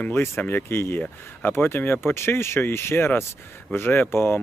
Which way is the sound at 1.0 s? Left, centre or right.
Left.